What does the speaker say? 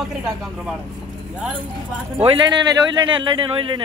وہی لینے میرے، وہی لینے، لینے، وہی لینے۔